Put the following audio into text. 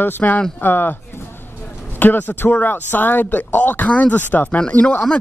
Man, give us a tour outside, all kinds of stuff, man. You know what? I'm gonna